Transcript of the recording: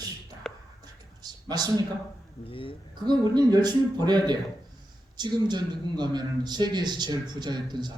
쉽다. 그렇게 말했어요. 맞습니까? 예. 그건 우리는 열심히 벌어야 돼요. 지금 저 누군가 하면은 세계에서 제일 부자였던 사람.